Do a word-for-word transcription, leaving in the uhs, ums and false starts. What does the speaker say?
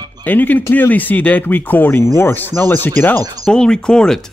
And you can clearly see that recording works. Now let's check it out. Full recorded.